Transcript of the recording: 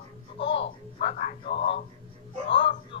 Totoo ba tayo? Sos.